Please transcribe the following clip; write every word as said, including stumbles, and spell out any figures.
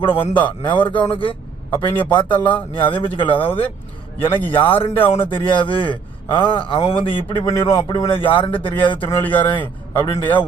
கூட வந்தான், ஞாபகம் இருக்கா உனக்கு? அப்போ என்னைய பார்த்தலாம் நீ அதே வச்சுக்கல. அதாவது எனக்கு யாருன்ட்டு அவனை தெரியாது, ஆ அவன் வந்து இப்படி பண்ணிடுவான் அப்படி பண்ண யாருன்ட்டு தெரியாது திருநெல்வேலிக்காரன் அப்படின்ட்டு.